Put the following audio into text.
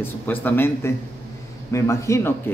Supuestamente, me imagino que